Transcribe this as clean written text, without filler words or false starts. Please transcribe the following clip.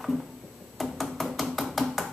(no speech)